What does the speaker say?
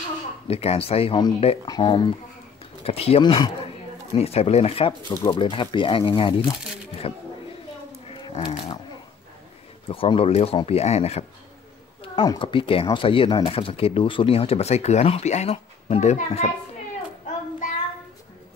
ด้วยการใส่หอมแดะหอม กระเทียมเนาะ นี่ใส่ไปเลยนะครับรวบๆเลยนะครับปีไอ้ง่ายๆดีเนาะนะครับ อ้าว เพื่อความรวดเร็วของปีไอ้นะครับ เอ้ากะปิแกงเขาใส่เยอะหน่อยนะครับสังเกตดูสูตรนี้เขาจะมาใส่เกลือเนาะพี่ไอ้เนาะเหมือนเดิมนะครับ